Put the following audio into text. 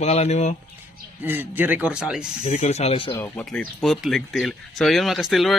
Pangalan nimo? Jericho Rosales. Jericho Rosales, oh, putlig tail. So yun mga ka-Steelworks.